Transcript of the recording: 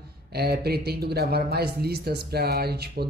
Pretendo gravar mais listas para a gente poder.